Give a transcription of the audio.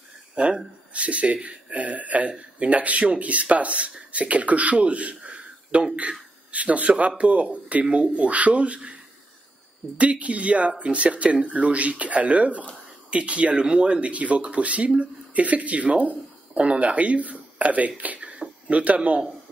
Hein, c'est une action qui se passe, c'est quelque chose. Donc, dans ce rapport des mots aux choses, dès qu'il y a une certaine logique à l'œuvre et qu'il y a le moins d'équivoque possible, effectivement, on en arrive avec notamment